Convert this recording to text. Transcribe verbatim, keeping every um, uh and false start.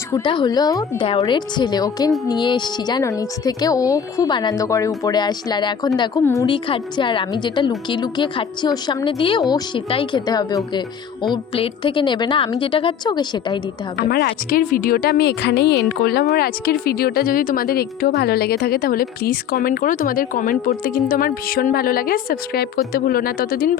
পুচকুটা হলো দেওরের ছেলে, ওকে নিয়ে এসছি জানো নিচ থেকে। ও খুব আনন্দ করে উপরে আসলে। আর এখন দেখো মুড়ি খাচ্ছে, আর আমি যেটা লুকিয়ে লুকিয়ে খাচ্ছি ওর সামনে দিয়ে, ও সেটাই খেতে হবে ওকে। ও প্লেট থেকে নেবে না, আমি যেটা খাচ্ছি ওকে সেটাই দিতে হবে। আমার আজকের ভিডিওটা আমি এখানেই এন্ড করলাম। আমার আজকের ভিডিওটা যদি তোমাদের একটুও ভালো লেগে থাকে তাহলে প্লিজ কমেন্ট করো। তোমাদের কমেন্ট পড়তে কিন্তু আমার ভীষণ ভালো লাগে। সাবস্ক্রাইব করতে ভুলো না। ততদিন।